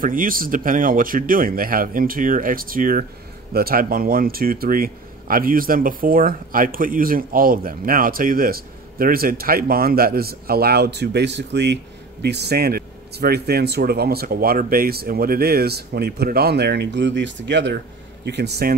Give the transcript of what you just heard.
Uses depending on what you're doing. They have interior, exterior, the Titebond 1, 2, 3. I've used them before. I quit using all of them. Now, I'll tell you this. There is a Titebond that is allowed to basically be sanded. It's very thin, sort of almost like a water base. And what it is, when you put it on there and you glue these together, you can sand.